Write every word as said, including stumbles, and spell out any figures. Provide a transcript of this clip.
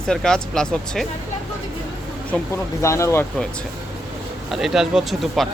কাজ প্লাস হচ্ছে সম্পূর্ণ ডিজাইনার ওয়ার্ক রয়েছে। আর এটা আসবে হচ্ছে দুপাট্টা।